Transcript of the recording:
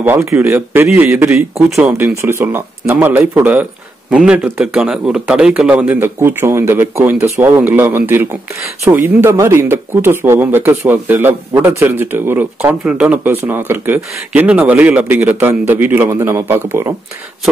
வாழ்க்கையுடைய பெரிய எதிரி கூச்சம் அப்படின்னு சொல்லி சொல்லலாம். நம்ம லைஃபோட முன்னேற்றத்திற்கான ஒரு தடைக்கெல்லாம் வந்து இந்த கூச்சம், இந்த வெக்கம், இந்த சுபாவங்கள்லாம் வந்து இருக்கும். ஸோ இந்த மாதிரி இந்த கூச்ச சுபாவம், வெக்க சுபாவத்தை எல்லாம் உடச்செறிஞ்சிட்டு ஒரு கான்பிடண்டான பர்சன் ஆகிறதுக்கு என்னென்ன வழிகள் அப்படிங்கிறத இந்த வீடியோல வந்து நம்ம பார்க்க போறோம். ஸோ